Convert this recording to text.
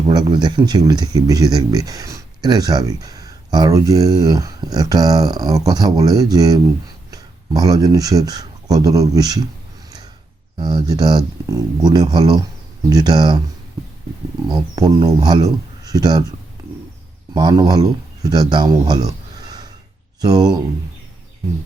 প্রোডাক্টগুলো দেখেন সেগুলি থেকে বেশি থাকবে, এটাই স্বাভাবিক। আর ওই যে একটা কথা বলে যে ভালো জিনিসের কদরও বেশি, যেটা গুণে ভালো, যেটা পণ্য ভালো, সেটার মানও ভালো, সেটার দামও ভালো। সো।